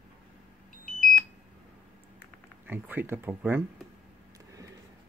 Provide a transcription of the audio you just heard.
And quit the program.